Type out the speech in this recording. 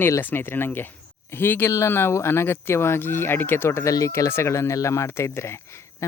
ಇಲ್ಲ ಸ್ನೇಹಿತರೆ ನನಗೆ. ಹೀಗೆಲ್ಲ ನಾವು ಅನಗತ್ಯವಾಗಿ ಅಡಿಕೆ ತೋಟದಲ್ಲಿ ಕೆಲಸಗಳನ್ನೆಲ್ಲ ಮಾಡ್ತಾಯಿದ್ದರೆ.